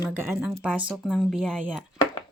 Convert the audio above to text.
Magaan ang pasok ng biyaya.